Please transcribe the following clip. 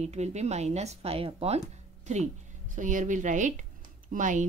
It will be minus 5 upon 3. So here we'll write minus.